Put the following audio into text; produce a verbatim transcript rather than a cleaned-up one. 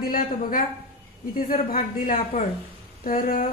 दिला तर बघा, इथे जर भाग दिला आपण तर.